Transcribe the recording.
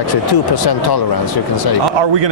Actually, 2% tolerance, you can say. Are we going